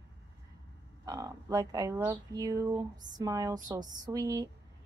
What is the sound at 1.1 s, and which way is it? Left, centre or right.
Speech, centre.